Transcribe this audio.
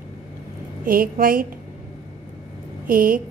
एक वाइट, एक।